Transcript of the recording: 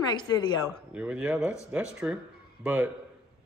Race video. Yeah, that's true. But